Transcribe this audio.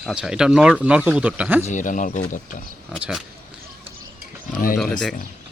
আচ্ছা, এটা নর কবুতরটা, হ্যাঁ? জি, এটা নর কবুতরটা। আচ্ছা, আমরা তাহলে দেখ।